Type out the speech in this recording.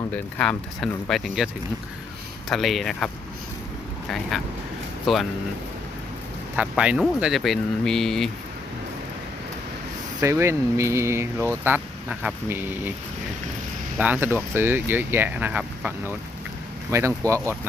เดินข้ามถนนไปถึงจะถึง ทะเลนะครับ ใช่ฮะ ส่วน ถัดไปนู้นก็จะเป็นมี เซเว่นมีโลตัสนะครับ มี ร้านสะดวกซื้อเยอะแยะนะครับ ฝั่งนู้น ไม่ต้องกลัวอดนะ